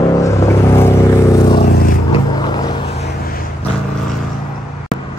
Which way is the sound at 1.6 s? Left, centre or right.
Left.